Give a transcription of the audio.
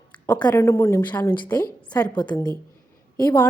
ఒక 2-3 నిమిషాలు ఉంచితే సరిపోతుంది. ఈ